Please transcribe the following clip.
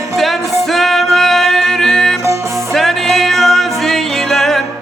Severim seni öz ile.